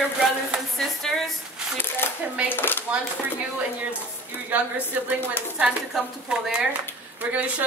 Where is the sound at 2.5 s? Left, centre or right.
Left.